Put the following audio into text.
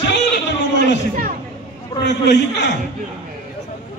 Σε όλο τον νομό Λασίθι. Προεκλογικά.